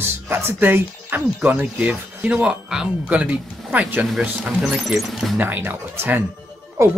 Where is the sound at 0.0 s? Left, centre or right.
Right.